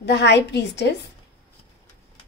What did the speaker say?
The High Priestess.